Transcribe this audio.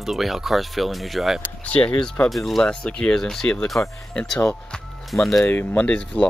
The way how cars feel when you drive. So yeah, here's probably the last look you guys are gonna see of the car until Monday's vlog.